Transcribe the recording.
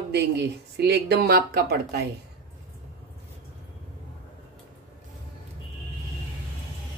देंगे, इसलिए एकदम माप का पड़ता है।